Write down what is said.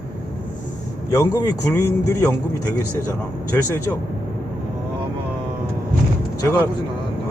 연금이 군인들이 연금이 되게 세잖아. 제일 세죠? 아마 제가 보진 않았는데.